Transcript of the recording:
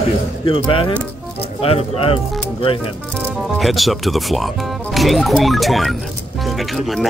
You have a bad hand? I have a great hand. Heads up to the flop. King, Queen, 10. I got my.